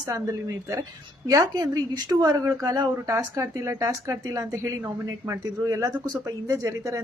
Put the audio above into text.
ಸ್ಥಾನದಲ್ಲಿ ಇರ್ತಾರೆ. ಯಾಕೆ ಅಂದರೆ ಇಷ್ಟು ವಾರಗಳ ಕಾಲ ಅವರು ಟಾಸ್ಕ್ ಆಡ್ತಿಲ್ಲ, ಟಾಸ್ಕ್ ಆಡ್ತಿಲ್ಲ ಅಂತ ಹೇಳಿ ನಾಮಿನೇಟ್ ಮಾಡ್ತಿದ್ರು. ಎಲ್ಲದಕ್ಕೂ ಸ್ವಲ್ಪ ಹಿಂದೆ ಜರಿತಾರೆ.